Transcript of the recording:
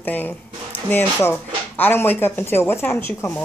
Thing. Then so I didn't wake up until what time did you come over?